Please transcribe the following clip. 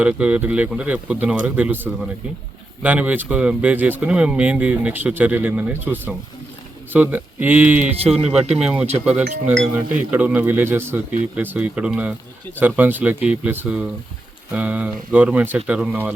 వరకు లేకుంటే రేపు పొద్దున వరకు తెలుస్తుంది మనకి. దాన్ని బేస్ చేసుకుని మేము ఏంది నెక్స్ట్ చర్యలు ఏందనేది చూస్తాము. సో ఈ ఇష్యూని బట్టి మేము చెప్పదలుచుకున్నది ఏంటంటే ఇక్కడ ఉన్న విలేజెస్కి ప్లస్ ఇక్కడ ఉన్న సర్పంచ్లకి plus government sector ఉన్న.